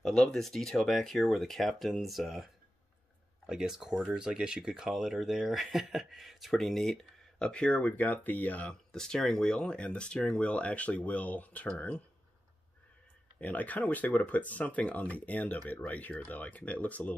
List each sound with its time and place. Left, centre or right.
0.0 s speech: centre
13.4 s speech: left